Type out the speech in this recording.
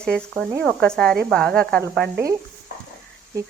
వేసుకొని ఒక్కసారి బాగా కలపండి.